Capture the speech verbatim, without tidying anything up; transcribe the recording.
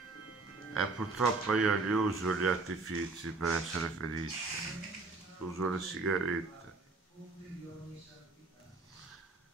E purtroppo io li uso gli artifici per essere felice. Uso le sigarette.